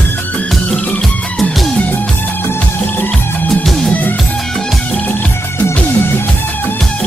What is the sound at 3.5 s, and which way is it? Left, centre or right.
Music, centre.